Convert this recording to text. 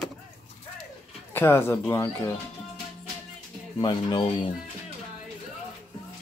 Casablanca Magnolian.